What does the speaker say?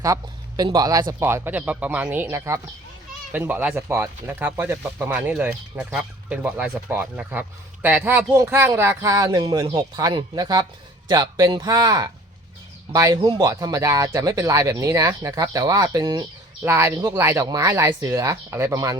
ครับ เป็นเบาะลายสปอร์ตก็จะประมาณนี้นะครับ เป็นเบาะลายสปอร์ตนะครับ ก็จะประมาณนี้เลยนะครับ เป็นเบาะลายสปอร์ตนะครับ แต่ถ้าพ่วงข้างราคา 16,000นะครับ จะเป็นผ้าใบหุ้มเบาะธรรมดาจะไม่เป็นลายแบบนี้นะครับ แต่ว่าเป็นลายเป็นพวกลายดอกไม้ลายเสืออะไรประมาณ